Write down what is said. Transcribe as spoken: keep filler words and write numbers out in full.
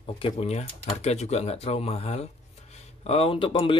Oke punya, harga juga nggak terlalu mahal. Uh, untuk pembelian.